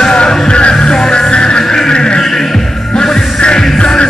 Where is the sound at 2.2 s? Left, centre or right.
Centre.